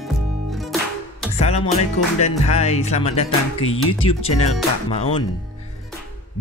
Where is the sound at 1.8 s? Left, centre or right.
Centre.